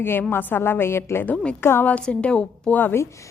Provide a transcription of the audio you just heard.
ఏం మసాలా వేయట్లేదు. మీకు కావాల్సింటే ఉప్పు అవి.